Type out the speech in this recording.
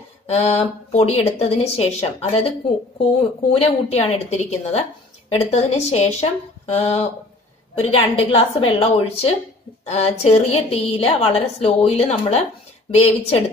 പൊടി എടുത്തതിന് ശേഷം, അതായത് കൂന കൂട്ടിയാണ് എടുത്തിരിക്കുന്നത്. എടുത്തതിന് ശേഷം ഒരു 2 ഗ്ലാസ് വെള്ളം ഒഴിച്ച് ചെറിയ തീയിൽ വളരെ സ്ലോയിൽ നമ്മൾ വേവിച്ചെടുത്ത്.